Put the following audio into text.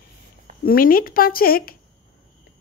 Minute 5।